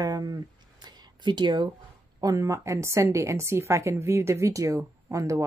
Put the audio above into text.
video on my and send it and see if I can view the video on the